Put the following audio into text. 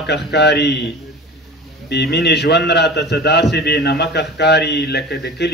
ښکاري، بې مینې ژوند راته څه داسې بې نمکه ښکاري، لکه د کلي.